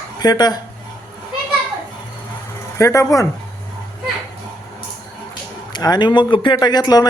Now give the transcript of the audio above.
फेटा? फेटा पण. आणि मग फेटा घेतला नाही.